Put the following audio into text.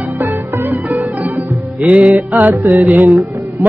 ඒ අතරින්.